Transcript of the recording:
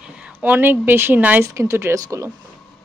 অনেক বেশি নাইস কিন্তু ড্রেসগুলো।